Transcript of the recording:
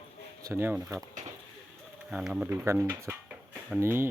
Channel นะครับ เรามาดูกัน วันนี้